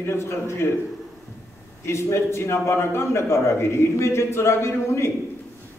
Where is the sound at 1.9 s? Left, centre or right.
Left.